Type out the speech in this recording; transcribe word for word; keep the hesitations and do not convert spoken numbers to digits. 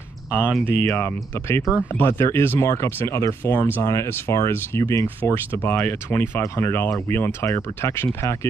on the, um, the paper, but there is markups in other forms on it as far as you being forced to buy a twenty-five hundred dollar wheel and tire protection package.